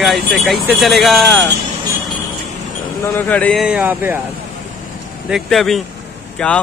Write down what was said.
ऐसे कैसे चलेगा? दोनों खड़े हैं यहाँ पे यार, देखते अभी क्या।